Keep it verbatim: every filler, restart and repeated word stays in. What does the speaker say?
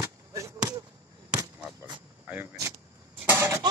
Mabal. Ayun.